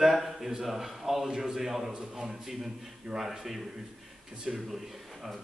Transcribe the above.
That is all of Jose Aldo's opponents, even Urijah Faber, who's considerably